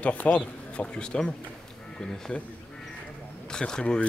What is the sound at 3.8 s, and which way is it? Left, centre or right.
Speech, left.